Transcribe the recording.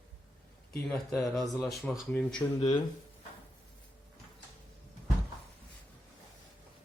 Qiymətdə razılaşmaq mümkündür.